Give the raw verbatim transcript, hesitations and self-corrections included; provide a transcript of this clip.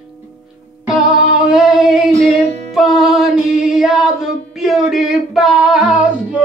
Oh, ain't it funny how the beauty buys